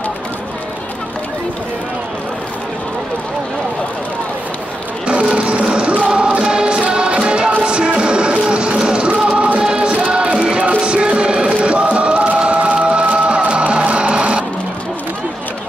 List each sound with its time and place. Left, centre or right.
5.0 s music: right